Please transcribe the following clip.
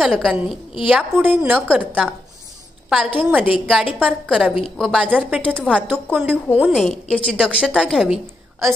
चालकांनी यापुढे न करता पार्किंगमध्ये गाडी पार्क करावी व बाजारपेठेत वाहतूक कोंडी होऊ नये याची दक्षता घ्यावी.